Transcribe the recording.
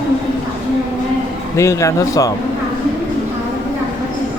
นี่คือการทดสอบ